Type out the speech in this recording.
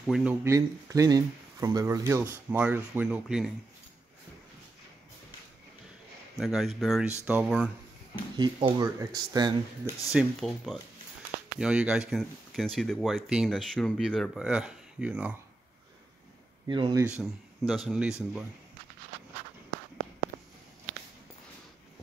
Window cleaning from Beverly Hills, Mario's Window Cleaning. That guy's very stubborn. He overextends the simple, but you know, you guys can see the white thing that shouldn't be there, but you know, he don't listen, doesn't listen, but.